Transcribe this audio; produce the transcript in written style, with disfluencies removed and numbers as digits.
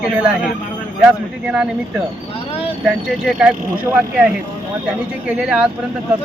केलेला आहे. या स्मृतिदिनानिमित्त त्यांचे जे काय घोषवाक्य आहेत किंवा त्यांनी जे केलेले आजपर्यंत.